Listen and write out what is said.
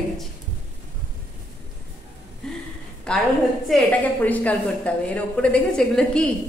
কারণ হচ্ছে এটাকে পরিষ্কার করতে হবে। এর ওপরে দেখেছো এগুলো কি?